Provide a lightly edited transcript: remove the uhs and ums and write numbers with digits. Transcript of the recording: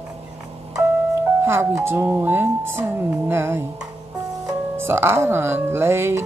How we doing tonight? So I done laid